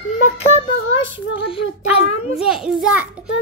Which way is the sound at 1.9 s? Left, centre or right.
Centre.